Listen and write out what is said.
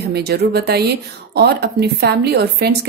हमें जरूर बताइए और अपनी फैमिली और फ्रेंड्स के।